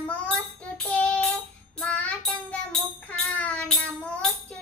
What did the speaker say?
नमोस्तुते मातङ्गमुखा नमोस्तुते.